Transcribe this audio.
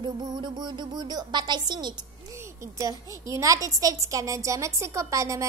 But I sing it. The United States, Canada, Mexico, Panama,